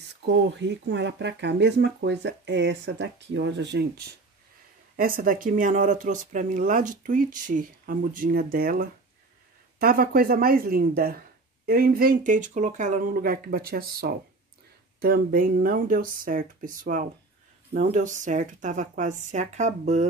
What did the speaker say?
Corri com ela pra cá. Mesma coisa é essa daqui, olha, gente. Essa daqui minha nora trouxe pra mim lá de Tuiuti, a mudinha dela. Tava a coisa mais linda. Eu inventei de colocar ela num lugar que batia sol. Também não deu certo, pessoal. Não deu certo, tava quase se acabando.